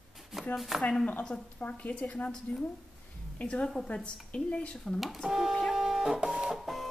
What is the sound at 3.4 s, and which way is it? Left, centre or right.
A woman's voice, left.